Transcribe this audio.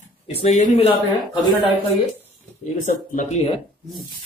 इसमें ये भी मिलाते हैं खमीरा टाइप का, ये भी सब नकली है।